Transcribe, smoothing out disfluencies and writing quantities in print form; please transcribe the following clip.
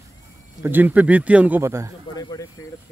तो जिन पे बीतती है उनको पता है। बड़े बड़े पेड़।